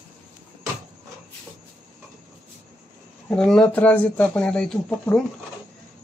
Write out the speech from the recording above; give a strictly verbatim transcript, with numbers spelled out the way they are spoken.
ह्याला न त्रास देता आपण ह्याला इथून पकडून.